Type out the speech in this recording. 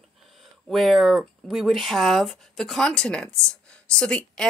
where we would have the continents. So the